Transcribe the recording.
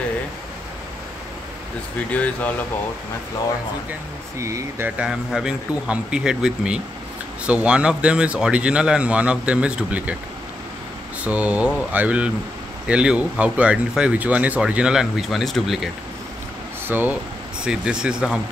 This video is all about my flowerhorn. As you can see that I am having two humpy head with me. So one of them is original and one of them is duplicate. So I will tell you how to identify which one is original and which one is duplicate. So see, this is the humpy.